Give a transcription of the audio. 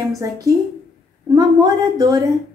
Temos aqui uma moradora.